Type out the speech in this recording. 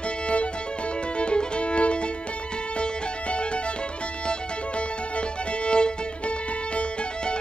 (no speech)